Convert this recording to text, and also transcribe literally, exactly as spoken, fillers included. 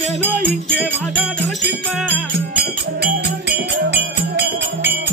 இங்கே வாடா நரசிம்மா.